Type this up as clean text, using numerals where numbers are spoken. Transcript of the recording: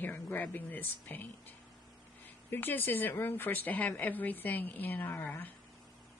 Here and grabbing this paint. There just isn't room for us to have everything in our